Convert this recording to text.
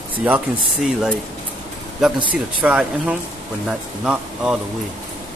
So y'all can see, like, y'all can see the try in him, but not all the way.